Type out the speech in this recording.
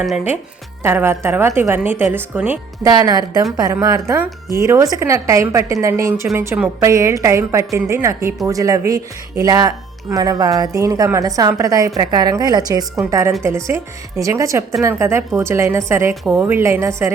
అండి. తర్వాత తర్వాత ఇవన్నీ తెలుసుకుని దాని అర్థం పరమార్థం ఈ రోజుకి నాకు టైం పట్టిందండి. ఇంచుమించు 30 ఏళ్ళు టైం పట్టింది నాకు ఈ పూజలు అవి ఇలా మన దీనిగా మన సాంప్రదాయ ప్రకారంగా ఇలా చేసుకుంటారని తెలిసి. నిజంగా చెప్తున్నాను కదా, పూజలైనా సరే కోవిళ్ళైనా సరే.